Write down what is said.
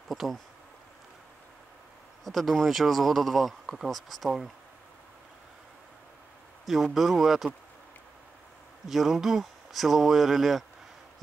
Потом. Это, думаю, через года два как раз поставлю. И уберу эту ерунду, силовое реле.